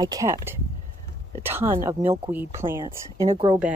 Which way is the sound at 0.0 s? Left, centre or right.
Centre.